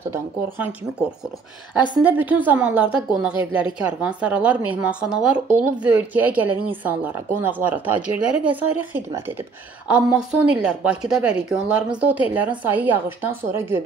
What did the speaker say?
Qorxan kimi qorxuruq. Əslində bütün zamanlarda qonaq evləri, karvansaralar, mehmanxanalar olub və ölkəyə gələn insanlara, qonaqlara, tacirlərə və sairə xidmət edib. Amma son illər Bakıda və regionlarımızda otellərin sayı yağışdan sonra göbələk.